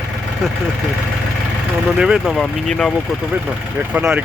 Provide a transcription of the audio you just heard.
Воно не видно вам, мені на око то видно, як фонарик.